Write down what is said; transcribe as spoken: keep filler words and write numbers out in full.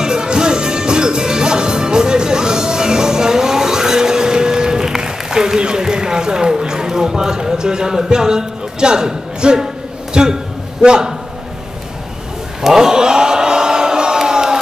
Three, two, one，OK，谢谢。究竟谁可以拿下我们进入八强的最后一张门票呢？架子，three, two, one，好。